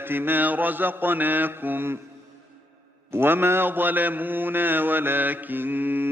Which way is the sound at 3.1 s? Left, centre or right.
Right.